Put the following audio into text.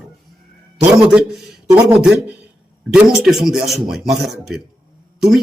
তোমার মধ্যে ডেমনস্ট্রেশন দেওয়ার সময় মাথায় রাখবে, তুমি।